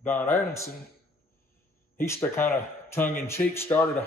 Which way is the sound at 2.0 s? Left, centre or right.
Centre.